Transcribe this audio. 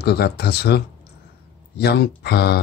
것 같아서 양파.